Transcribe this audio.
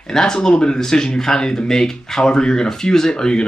And that's a little bit of a decision you kind of need to make, however you're going to fuse it. Are you going